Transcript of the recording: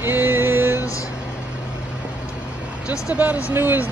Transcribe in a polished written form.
Is just about as new as